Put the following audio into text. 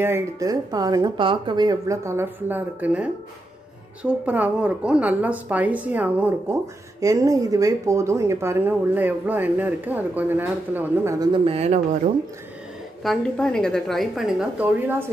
ஆகிடுது பாருங்கள், பார்க்கவே எவ்வளோ கலர்ஃபுல்லாக இருக்குன்னு. சூப்பராகவும் இருக்கும், நல்லா ஸ்பைசியாகவும் இருக்கும். எண்ணெய் இதுவே போதும். இங்கே பாருங்கள், உள்ளே எவ்வளோ எண்ணெய் இருக்குது. அது கொஞ்சம் நேரத்தில் வந்து மிதந்து மேலே வரும். கண்டிப்பாக நீங்கள் அதை ட்ரை பண்ணுங்கள். தொழிலாக.